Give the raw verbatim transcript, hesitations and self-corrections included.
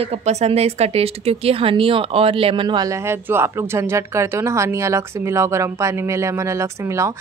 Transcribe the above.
पसंद है इसका टेस्ट, क्योंकि हनी और लेमन वाला है। जो आप लोग झंझट करते हो ना, हनी अलग से मिलाओ गर्म पानी में, लेमन अलग से मिलाओ।